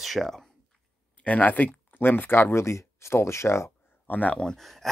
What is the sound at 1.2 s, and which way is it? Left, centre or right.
Speech, left.